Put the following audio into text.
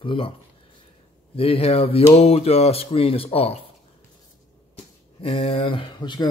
Pull it off. They have the old screen is off. And what you're going